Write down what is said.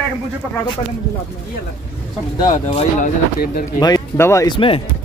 मुझे पकड़ा दो पहले, मुझे लाना। दवाई ला देना पेट दर्द की। भाई दवा इसमें।